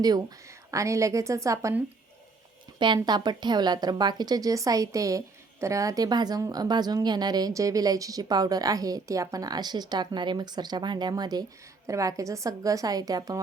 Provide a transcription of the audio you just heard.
देऊ आणि लगेचच आपण पॅन तापत ठेवला तर बाकीचे जे साहित्य आहे तर ते भाजून भाजून घेणार आहे. जे विलायचीची पावडर आहे ती आपण अशीच टाकणार आहे मिक्सरच्या भांड्यामध्ये. तर बाकीचं सगळं साहित्य आपण.